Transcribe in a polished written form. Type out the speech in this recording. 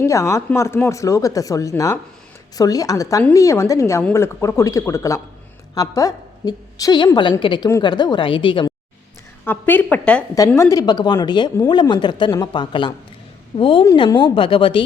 நீங்கள் ஆத்மார்த்தமாக ஒரு ஸ்லோகத்தை சொல்லி அந்த தண்ணியை வந்து நீங்கள் அவங்களுக்கு கூட குடிக்க கொடுக்கலாம். அப்போ நிச்சயம் பலன் கிடைக்குங்கிறது ஒரு ஐதீகம். அப்பேற்பட்ட தன்வந்திரி பகவானுடைய மூல மந்திரத்தை நம்ம பார்க்கலாம். ஓம் நமோ பகவதி.